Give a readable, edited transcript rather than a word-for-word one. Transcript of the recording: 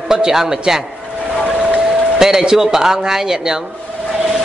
ពុទ្ធជាអង្គម្ចាស់។ ពេលដែលជួបព្រះអង្គហើយញាតិញោម។